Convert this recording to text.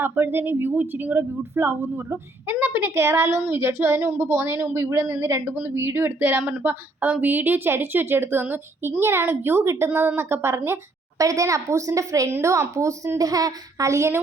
അപ്പോഴത്തേന് view ഇച്ചിരി കൂടെ beautiful ആവുമെന്ന് പറഞ്ഞു. എന്നാൽ പിന്നെ കയറാമല്ലോ എന്ന് വിചാരിച്ചു. അതിന് മുമ്പ് പോകുന്നതിന് മുമ്പ് ഇവിടെ നിന്ന് 2-3 വീഡിയോ എടുത്ത് തരാൻ പറഞ്ഞപ്പോൾ അവൻ വീഡിയോ ചരിച്ചു വെച്ചെടുത്ത് തന്നു. ഇങ്ങനെയാണ് വ്യൂ കിട്ടുന്നതെന്നൊക്കെ പറഞ്ഞ്. അപ്പോഴത്തേന് അപ്പൂസിന്റെ ഫ്രണ്ടും അപ്പൂസിന്റെ അളിയനും.